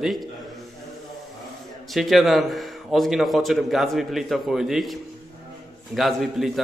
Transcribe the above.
Chekkadan ozgina qochirib газовый plita qo'ydik. Газовый plita.